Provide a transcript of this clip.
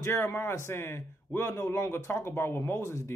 Jeremiah is saying, we'll no longer talk about what Moses did.